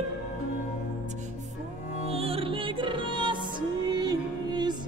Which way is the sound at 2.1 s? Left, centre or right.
Centre.